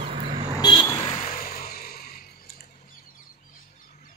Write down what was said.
(no speech)